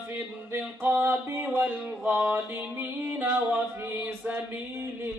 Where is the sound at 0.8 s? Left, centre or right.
Right.